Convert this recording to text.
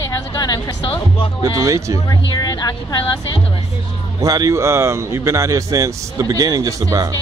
Hey, how's it going? I'm Crystal. Good to meet you. We're here at Occupy Los Angeles. Well, how do you, you've been out here since the beginning, just about.